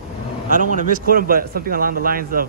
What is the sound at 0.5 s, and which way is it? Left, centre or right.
Speech, right.